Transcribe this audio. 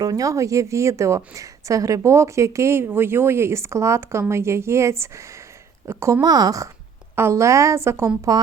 Про нього є відео. Це грибок, який воює із складками яєць комах, але за компанією.